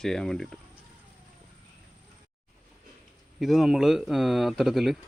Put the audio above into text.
ചെയ്യാൻ വേണ്ടിയിട്ട്. ഇത് നമ്മൾ അത്തരത്തിൽ.